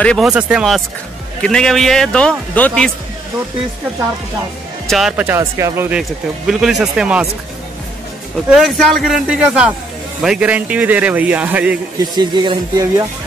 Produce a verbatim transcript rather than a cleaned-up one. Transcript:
अरे बहुत सस्ते मास्क, कितने के भैया ये? दो दो तीस, दो तीस के चार पचास, चार पचास के आप लोग देख सकते हो, बिल्कुल ही सस्ते मास्क, एक साल गारंटी के साथ। भाई गारंटी भी दे रहे भैया। ये किस चीज़ की गारंटी है भैया?